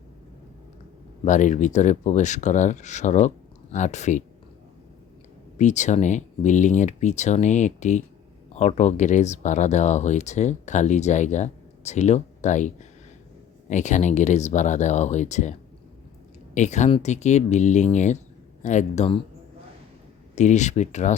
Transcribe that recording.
বাড়ির ভিতরে প্রবেশ করার সড়ক 8 ফিট। পিছনে, বিল্ডিংয়ের পিছনে একটি অটো গ্যারেজ ভাড়া দেওয়া হয়েছে। খালি জায়গা ছিল, তাই এখানে গ্যারেজ ভাড়া দেওয়া হয়েছে। এখান থেকে বিল্ডিংয়ের একদম 30 ফিট।